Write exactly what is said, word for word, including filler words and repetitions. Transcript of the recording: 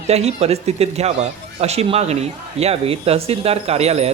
कोणत्याही परिस्थितीत घ्यावा, अशी मागणी यावेळी तहसीलदार कार्यालयात.